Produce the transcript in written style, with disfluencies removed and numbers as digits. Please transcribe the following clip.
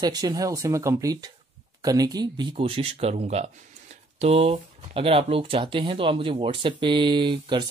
Section है उसे मैं कंप्लीट करने की भी कोशिश करूंगा। तो अगर आप लोग चाहते हैं तो आप मुझे व्हाट्सएप पे कर।